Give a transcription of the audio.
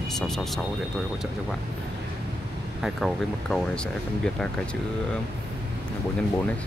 666 để tôi hỗ trợ cho bạn. Hai cầu với một cầu này sẽ phân biệt ra cái chữ 4x4 đấy.